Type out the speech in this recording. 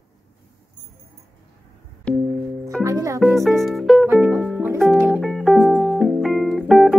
I will place this white paper on this yellow paper.